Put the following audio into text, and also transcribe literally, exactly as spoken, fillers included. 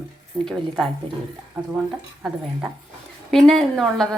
എനിക്ക് വലിയ താല്പര്യമില്ല, അതുകൊണ്ട് അത് വേണ്ട. പിന്നെ ഇന്നുള്ളത്.